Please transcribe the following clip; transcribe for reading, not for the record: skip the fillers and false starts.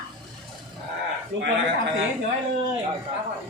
ลุงพลไม่ทำสีให้เฉยเลย ครับ